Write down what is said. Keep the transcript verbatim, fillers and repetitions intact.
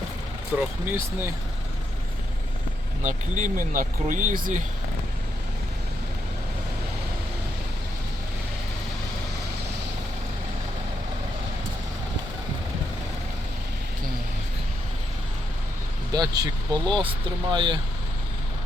Трьохмісний. На клімі, на круїзі. Так. Датчик полос тримає.